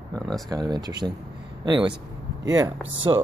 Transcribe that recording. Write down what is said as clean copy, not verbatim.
Oh, that's kind of interesting. Anyways, yeah, so.